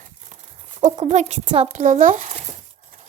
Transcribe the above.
Okuma kitapları.